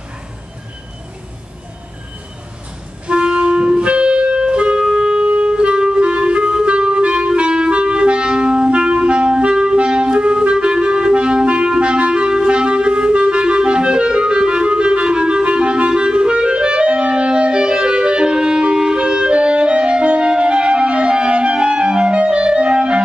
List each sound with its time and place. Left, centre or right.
3.1 s clarinet: right